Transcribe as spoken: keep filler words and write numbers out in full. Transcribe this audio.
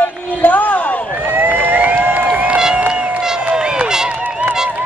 Love.